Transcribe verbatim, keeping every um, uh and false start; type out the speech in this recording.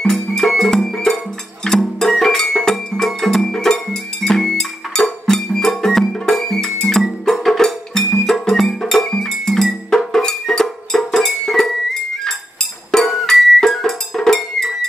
(no speech)